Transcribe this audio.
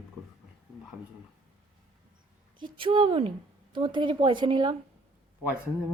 করবে, তুমি ভাবছো না। কিচ্ছু ভাবোনি? তোমার থেকে যে পয়সা নিলাম। পয়সা নিয়ে।